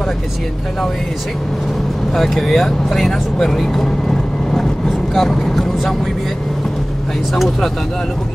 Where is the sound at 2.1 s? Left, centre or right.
Centre.